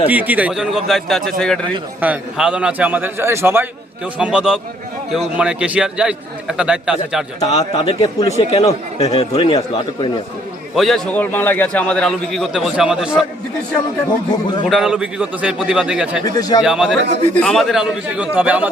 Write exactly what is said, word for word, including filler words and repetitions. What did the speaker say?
কি কি দায়িত্ব? ভজন গোপ দায়িত্বে আছে, সেক্রেটারি। হ্যাঁ। হারাধন আছে আমাদের, এই সবাই, কেউ সম্পাদক, কেউ মানে কেশিয়ার, যাই একটা দায়িত্ব আছে চারজন। তা তাদেরকে পুলিশে কেন ধরে নিয়ে আসলো, আটক করে নিয়ে আসলো? ওই যে সকল বাংলা গেছে, আমাদের আলু বিক্রি করতে বলছে, আমাদের সব- ভুটান আলু বিক্রি করতেছে, এই প্রতিবাদে গেছে যে আমাদের আমাদের আলু বিক্রি করতে হবে আমাদের।